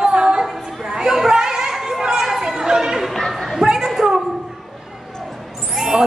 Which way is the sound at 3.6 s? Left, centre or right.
Centre.